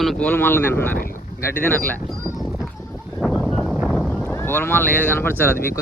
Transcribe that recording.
పూల మాలలు తింటున్నారు వీళ్ళు, గడ్డి తినట్లే. పూలమాలలు ఏది కనపడతారు అది.